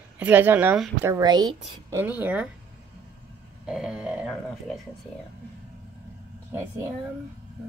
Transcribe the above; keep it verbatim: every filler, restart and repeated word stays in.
If you guys don't know, they're right in here. Uh, I don't know if you guys can see them. Can you guys see them?